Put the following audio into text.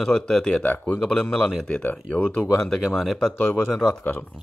Soittaja tietää, kuinka paljon Melania tietää, joutuuko hän tekemään epätoivoisen ratkaisun?